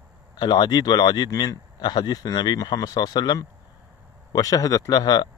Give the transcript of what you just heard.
العديد والعديد من أحاديث النبي محمد صلى الله عليه وسلم، وشهدت لها.